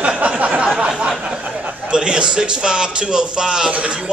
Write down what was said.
But he is 6'5", 205, and if you